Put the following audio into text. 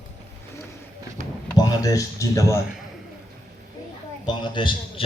Bangladesh জিন্দাবাদ, বাংলাদেশ।